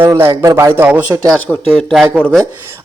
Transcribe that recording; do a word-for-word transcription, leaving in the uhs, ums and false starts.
একবার বাড়িতে অবশ্যই ট্রাই ট্রাই করবে।